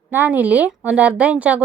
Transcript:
ನಾನಿಲ್ಲಿ ಒಂದು ಅರ್ಧ ಇಂಚಾಗೋ.